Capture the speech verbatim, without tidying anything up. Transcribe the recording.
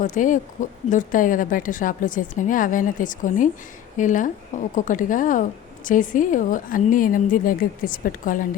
పోతే దొరుకుతాయి కదా బయట షాప్లో చేసినవి, అవైనా తెచ్చుకొని ఇలా ఒక్కొక్కటిగా చేసి అన్నీ ఎనిమిది దగ్గరికి తెచ్చిపెట్టుకోవాలండి.